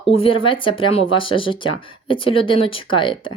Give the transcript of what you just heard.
Увірветься прямо в ваше життя. Ви цю людину чекаєте.